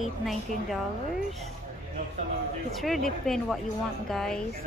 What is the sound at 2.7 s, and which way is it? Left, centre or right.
Speech, centre.